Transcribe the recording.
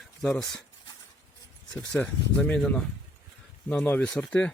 Зараз це все замінено на нові сорти.